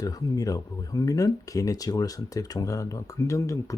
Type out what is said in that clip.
흥미라고 부르고, 흥미는 개인의 직업을 선택, 종사하는 동안 긍정적